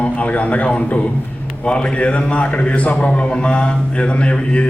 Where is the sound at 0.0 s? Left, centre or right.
Left.